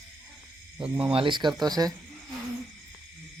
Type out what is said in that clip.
પગમાં માલિશ કરતો છે.